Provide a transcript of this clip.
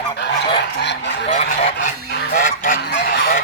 (no speech)